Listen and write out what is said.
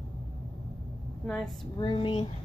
Nice roomy.